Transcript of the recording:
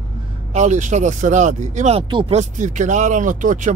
Ali šta da se radi? Imam tu prostirke, naravno, to ćemo.